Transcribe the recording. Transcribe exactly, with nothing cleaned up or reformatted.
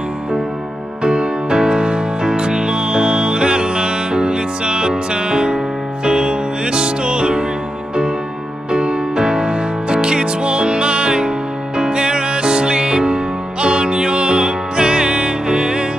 Come on, Adeline, it's our time for this story. The kids won't mind, they're asleep on your breast.